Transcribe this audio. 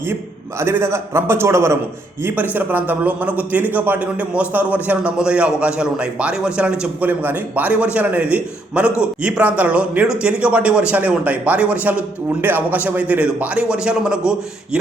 అదేవిధంగా రంపచోడవరము ఈ పరిసర ప్రాంతంలో మనకు తేలికపాటి నుండి మోస్తారు వర్షాలు నమోదయ్యే అవకాశాలు ఉన్నాయి. భారీ వర్షాలని చెప్పుకోలేము, కానీ భారీ వర్షాలు అనేది మనకు ఈ ప్రాంతాలలో నేడు తేలికపాటి వర్షాలే ఉంటాయి. భారీ వర్షాలు ఉండే అవకాశం అయితే లేదు. భారీ వర్షాలు మనకు